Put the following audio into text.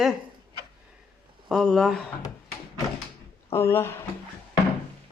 Allah. Allah.